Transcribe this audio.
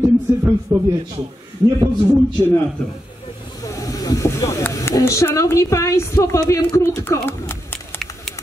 Tym syfem w powietrzu. Nie pozwólcie na to. Szanowni Państwo, powiem krótko.